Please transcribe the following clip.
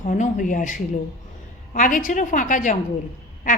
ঘন হইয়া আসিল। আগে ছিল ফাঁকা জঙ্গল।